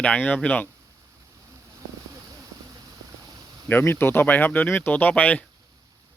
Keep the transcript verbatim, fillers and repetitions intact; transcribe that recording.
ดังครับพี่น้อง เดี๋ยวมีตัวต่อไปครับ เดี๋ยวนี้มีตัวต่อไป